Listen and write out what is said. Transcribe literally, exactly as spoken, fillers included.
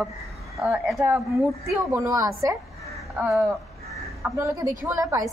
এটা মূৰ্তিও বনোৱা আছে, আপোনালোকে দেখিবলৈ পাইছে।